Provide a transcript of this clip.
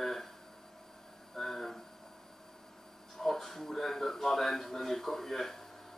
hot food end at that end, and then you've got your